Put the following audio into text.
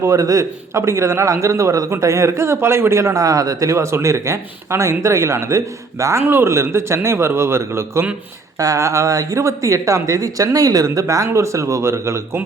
வருது அப்படிங்கிறதுனால அங்கேருந்து வர்றதுக்கும் டைம் இருக்குது. அது பழைய வீடியோவில் நான் அதை தெளிவாக சொல்லியிருக்கேன். ஆனால் இந்த ரயிலானது பெங்களூர்லேருந்து சென்னை வருபவர்களுக்கும் 28ஆம் தேதி சென்னையிலிருந்து பெங்களூர் செல்பவர்களுக்கும்.